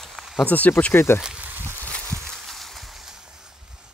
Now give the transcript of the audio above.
Na cestě počkejte.